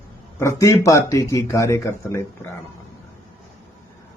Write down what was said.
ప్రతి పార్టీకి కార్యకర్తలే ప్రాణం.